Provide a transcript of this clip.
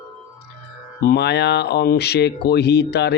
মায়া অংশে কহি তারে।